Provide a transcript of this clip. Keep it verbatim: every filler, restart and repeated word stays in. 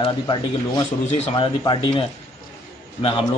Samajwadi party के लोग हैं, शुरू से ही समाजवादी पार्टी में मैं हम लोग।